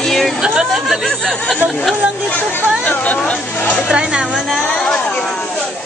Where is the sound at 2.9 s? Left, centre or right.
Left.